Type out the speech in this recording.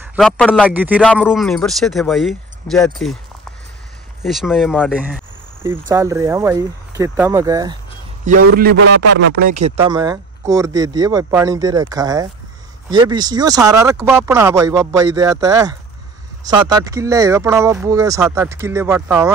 रापड़ लगी थी, राम रूम नहीं बरसे थे भाई जाती, इसमें ये माड़े हैं। तो चल रहे हैं भाई खेता में गए, ये उर्ली बड़ा भरना अपने खेता में कोर दे दिए भाई, पानी दे रखा है। ये भी यो सारा रकबा अपना भाई, बाबा ही दया है। 7-8 किले है अपना बाबू के, 7-8 किले बाटा।